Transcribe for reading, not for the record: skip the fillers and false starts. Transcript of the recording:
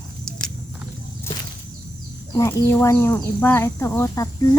Naiwan yung iba. Ito oh, tatlo.